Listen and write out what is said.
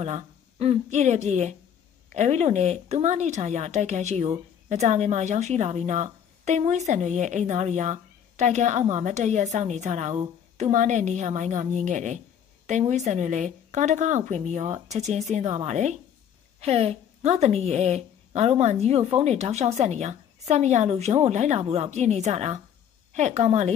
လား။อืมပြေတယ်ပြေတယ်။အဲဒီလိုနဲ့သူမနေထားရတိုက်ခန်းရှိကိုမကြခင်မှာရောက်ရှိလာပြီးနောက်တိမ်မွေးဆန်တွေရဲ့အိမ်သားတွေကတိုက်ခန်းအောက်မှာမတက်ရက်စောင့်နေကြတာကိုသူမနဲ့နေဟန်မိုင်းကမြင်ခဲ့တယ်။တိမ်မွေးဆန်တွေလည်းကားတကားကိုဖွင့်ပြီးတော့ချက်ချင်းဆင်းသွားပါတယ်။ဟဲ့ငါသမီးရဲ့ငါတို့မှညီကိုဖုန်းတွေတောက်လျှောက်ဆက်နေရဆက်မရလို့ရုံးကိုလိုက်လာဖို့တော့ပြင်နေကြတာ။ဟဲ့ကောင်းမလေး။